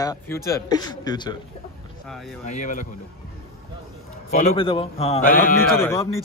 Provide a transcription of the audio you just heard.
Future. Future. हाँ ये वाला खोलो। फॉलो पे दबाओ। हाँ अब नीचे देखो, अब नीचे।